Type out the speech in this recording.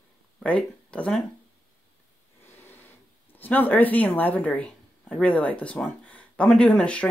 Right? Doesn't it? It smells earthy and lavendery. I really like this one. But I'm going to do him in a